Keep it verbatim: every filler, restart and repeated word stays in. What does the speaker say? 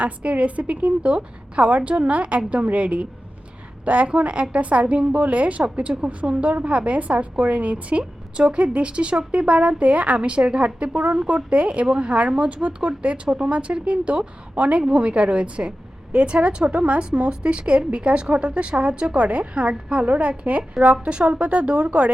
আজকের রেসিপি কিন্তু খাওয়ার জন্য একদম রেডি। তো এখন একটা সার্ভিং বলে সব কিছু খুব সুন্দরভাবে সার্ভ করে নিচ্ছি। চোখের দৃষ্টিশক্তি বাড়াতে, আমিষের ঘাটতি পূরণ করতে এবং হাড় মজবুত করতে ছোট মাছের কিন্তু অনেক ভূমিকা রয়েছে। এছাড়া ছোট মাছ মস্তিষ্কের বিকাশ ঘটাতে সাহায্য করে, হার্ট ভালো রাখে, রক্ত স্বল্পতা দূর করে।